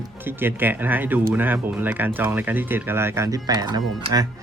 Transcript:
ขี้เกียจแกะนะฮะให้ดูนะครับผมรายการจองรายการที่ 7 กับรายการที่ 8 นะผมอ่ะ